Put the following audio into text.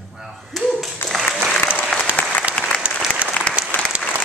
Wow.